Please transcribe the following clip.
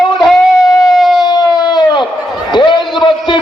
देशभक्ती.